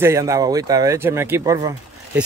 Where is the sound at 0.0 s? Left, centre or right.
Centre.